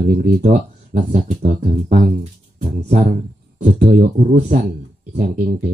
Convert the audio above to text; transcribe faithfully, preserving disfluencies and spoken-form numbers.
Paring ridho lan saged gampang gangsar sedaya urusan saking.